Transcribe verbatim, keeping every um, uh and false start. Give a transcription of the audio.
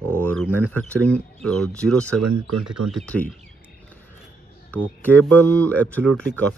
और manufacturing zero seven twenty twenty three. तो cable absolutely काफ़ी।